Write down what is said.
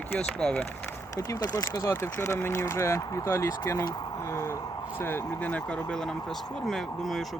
Такі ось справи. Хотів також сказати, вчора мені вже Віталій скинув, це людина, яка робила нам прес-форми. Думаю, що